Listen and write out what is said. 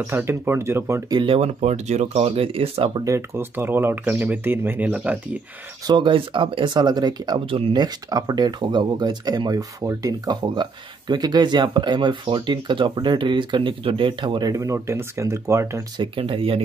13.0.11.0 का। और गाइज इस अपडेट को दोस्तों रोल आउट करने में 3 महीने लगा दिए। सो गाइज अब ऐसा लग रहा है कि अब जो नेक्स्ट अपडेट होगा वो गाइज MIUI 14 का होगा, क्योंकि गाइज यहाँ पर MIUI 14 का जो अपडेट रिलीज करने की जो डेट है वो Redmi Note 10 के अंदर क्वार्टर सेकंड है, यानी।